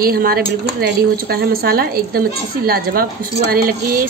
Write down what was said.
ये हमारे बिल्कुल रेडी हो चुका है मसाला, एकदम अच्छी सी लाजवाब खुशबू आने लगी है।